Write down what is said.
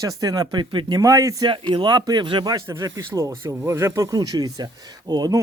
Частина припіднімається, і лапи вже, бачите, вже пішло, ось, вже прокручується. О, ну,